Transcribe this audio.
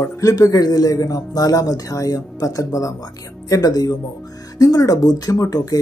ഫിലിപ്പിയർക്ക് എഴുതിയ ലേഖനം 4-ാം അധ്യായം 19-ാം വാക്യം. എന്റെ ദൈവമോ നിങ്ങളുടെ ബുദ്ധിമുട്ടൊക്കെ